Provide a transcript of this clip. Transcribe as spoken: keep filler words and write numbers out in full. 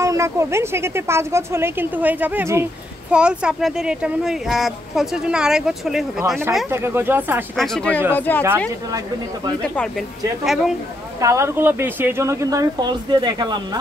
ওড়না করবেন সেক্ষেত্রে পাঁচ গজ হলেই কিন্তু হয়ে যাবে। এবং ফলস আপনাদের এটা মনে হয় ফলসের জন্য আড়াই গজ হলেই হবে, তাই না ভাই? ষাট টাকা গজ আছে, আশি টাকা গজ আছে, যার যেটা লাগবে নিতে পারবেন। নিতে পারবেন। এবং কালারগুলো বেশি, এই জন্য কিন্তু আমি ফলস দিয়ে দেখালাম না।